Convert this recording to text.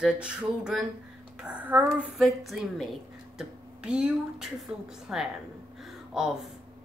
The children perfectly make the beautiful plan of.